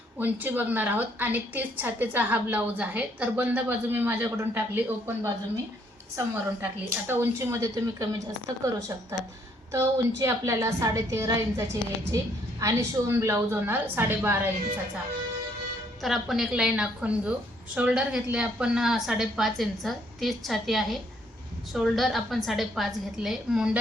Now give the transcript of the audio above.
उंची बघणार आहोत आणि 30 छातीचा हा ब्लाऊज आहे. तर बंद बाजू मी माझ्याकडून टाकली, ओपन बाजू मी समोरून टाकली. आता उंचीमध्ये तुम्ही कमी जास्त करू शकतात. तर उंची आपल्याला 13.5 इंचाची घ्यायची आणि शिवून ब्लाऊज होणार 12.5 इंचाचा. तर आपण एक लाईन आखून घेऊ. शोल्डर घेतले आपण 5.5 इंच, 30 छाती आहे. शोल्डर आपण 5.5 घेतले. मुंडा.